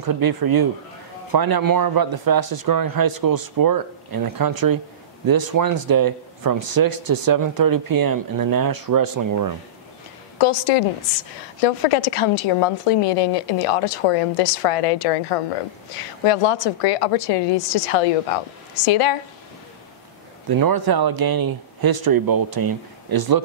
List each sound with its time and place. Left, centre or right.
0.0 s speech: right
10.4 s a woman's voice: left
20.4 s speech: right